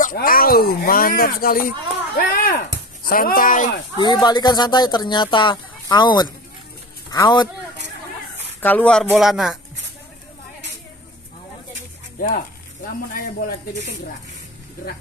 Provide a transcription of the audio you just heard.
Au, mantap sekali. Santai, dibalikan santai, ternyata out. Out. Keluar bolana. Ya, lamun aya bola itu gerak. Gerak.